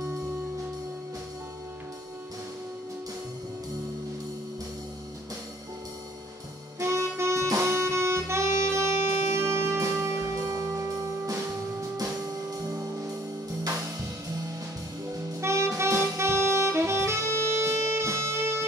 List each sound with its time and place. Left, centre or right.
6.8 s harmonica: right
11.3 s music: right
15.4 s saxophone: right